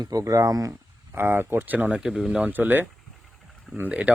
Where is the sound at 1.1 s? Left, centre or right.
Right.